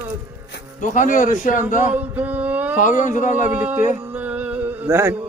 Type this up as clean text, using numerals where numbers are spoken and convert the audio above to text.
Dokanıyoruz şu anda. Pavyoncularla birlikte. Lan.